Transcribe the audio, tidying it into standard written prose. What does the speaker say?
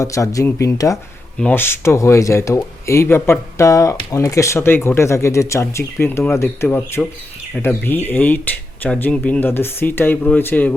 Charging পিনটা নষ্ট হয়ে যায়। তো এই ব্যাপারটা অনেকের সাথেই ঘটে থাকে যে চার্জিং পিন তোমরা দেখতে পাচ্ছ এটা V8 charging pin, তাদের C type রয়েছে।